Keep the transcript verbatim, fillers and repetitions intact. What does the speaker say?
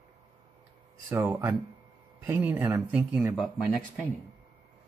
So I'm painting and I'm thinking about my next painting.